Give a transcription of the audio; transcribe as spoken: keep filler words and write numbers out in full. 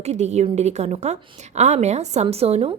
దిగియుండిరి కనుక ఆమె సంసోను.